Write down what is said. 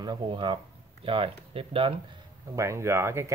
Nó phù hợp. Rồi tiếp đến các bạn gỡ cái.